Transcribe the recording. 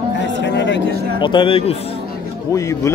Otabek Uz. Bu.